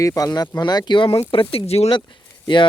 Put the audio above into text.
पालनात म्हणा किंवा मग प्रत्येक जीवनात या.